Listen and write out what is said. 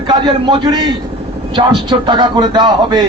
কাজের মজুরি 400 টাকা করে দেওয়া হবে।